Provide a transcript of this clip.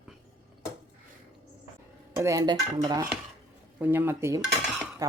അപ്പോൾ വേണ്ടേ നമ്മുടെ കുഞ്ഞമ്മത്തിയും.